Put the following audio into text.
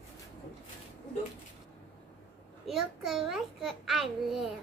Look at I will.